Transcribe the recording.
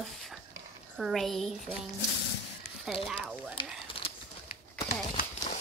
Raising flour. Okay.